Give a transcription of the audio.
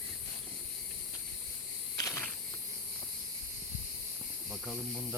Bakalım bunda.